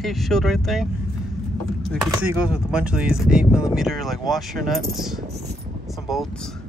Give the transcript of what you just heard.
Case shield right there. As you can see, it goes with a bunch of these 8mm like washer nuts, some bolts.